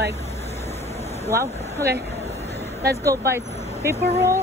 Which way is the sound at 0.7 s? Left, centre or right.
Left.